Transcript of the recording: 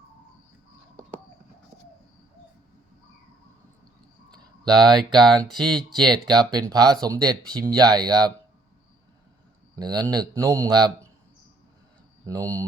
รายการที่7ครับเป็นพระสมเด็จพิมพ์ใหญ่ครับ เนื้อหนึกนุ่มครับ นุ่ม